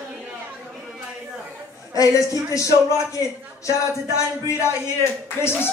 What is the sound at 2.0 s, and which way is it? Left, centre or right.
Music, left.